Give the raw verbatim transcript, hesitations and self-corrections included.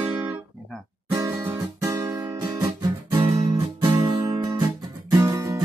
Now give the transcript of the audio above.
你看。